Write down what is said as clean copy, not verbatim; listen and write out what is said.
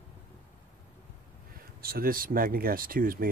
So this MagneGas 2 is made